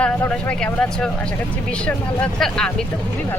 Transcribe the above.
তোমরা সবাই কেমন আছো? আশা করছি ভীষণ ভালো আছো। আর আমি তো খুবই ভালো।